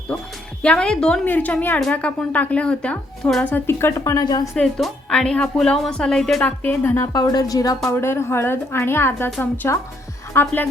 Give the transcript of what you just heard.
यामध्ये 2 मिरच्या मी आडव्या कापून टाकल्या होत्या, थोडासा तिखटपणा जास्त येतो. आणि हा पुलाव मसाला इथे टाकते, धना पावडर, जिरा पावडर, हळद आणि अर्धा चमचा आपल्या.